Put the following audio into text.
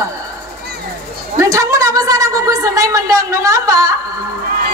नोंथांमोनाबो जानांगौ गोजोननाय मोनदों, नङा होमबा?